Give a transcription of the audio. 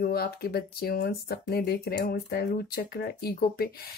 हो, आपके बच्चे हो, सपने देख रहे हो, इस तरह रूट चक्र ईगो पे।